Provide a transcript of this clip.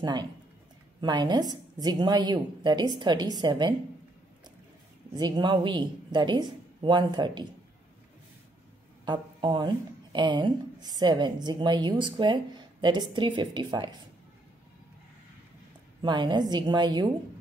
9 minus sigma u, that is 37, sigma v, that is 130, up on n 7, sigma u square, that is 355, minus sigma u.